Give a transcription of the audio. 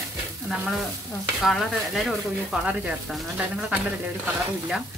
നമ്മൾ കളറ് എല്ലാവരും ഓർക്കും ഒരു കളറ് ചേർത്താണ്, നിങ്ങൾ കണ്ടതില്ലേ, ഒരു കളറും ഇല്ല.